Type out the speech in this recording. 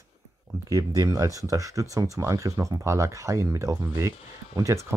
Und geben dem als Unterstützung zum Angriff noch ein paar Lakaien mit auf den Weg. Und jetzt kommt